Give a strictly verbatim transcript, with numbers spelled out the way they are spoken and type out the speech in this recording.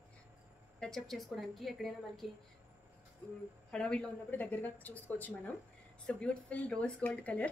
Touch up చేసుకోవడానికి ఎక్కడైనా మనకి మ్, హడావిడిలో ఉన్నప్పుడు దగ్గరగా చూసుకోవచ్చు మనం. So beautiful rose gold colour.